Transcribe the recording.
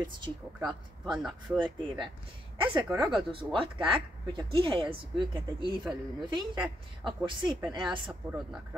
Filccsíkokra vannak föltéve. Ezek a ragadozó atkák, hogyha kihelyezzük őket egy évelő növényre, akkor szépen elszaporodnak.